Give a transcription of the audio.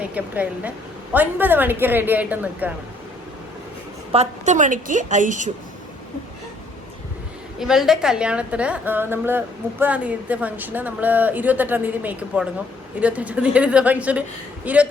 Makeup ട്രയലിന് 9 മണിക്ക് ready ആയിട്ട് നിൽക്കുകയാണ്. 10 മണിക്ക് ഐഷു. ഇവളുടെ കല്യാണത്തിന് നമ്മൾ 30-ാം തീയതിത്തെ ഫംഗ്ഷന് നമ്മൾ 28-ാം തീയതി മേക്കപ്പ് തുടങ്ങും. 28-ാം തീയതിത്തെ ഫംഗ്ഷന്.